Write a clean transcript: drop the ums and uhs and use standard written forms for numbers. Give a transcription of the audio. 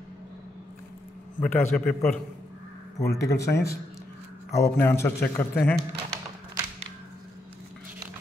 बेटा आज का paper political science, आओ अपने आंसर चेक करते हैं।